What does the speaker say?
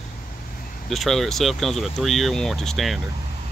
This trailer itself comes with a 3-year warranty standard.